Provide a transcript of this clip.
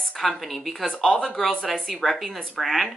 company, because all the girls that I see repping this brand